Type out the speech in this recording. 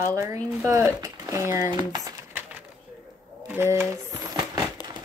Coloring book and this.